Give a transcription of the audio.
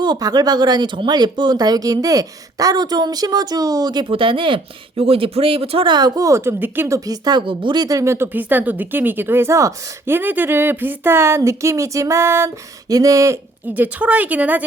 바글바글하니 정말 예쁜 다육이인데 따로 좀 심어주기보다는 요거 이제 브레이브 철화하고 좀 느낌도 비슷하고 물이 들면 또 비슷한 또 느낌이기도 해서 얘네들을 비슷한 느낌이지만 얘네 이제 철화이기는 하지만.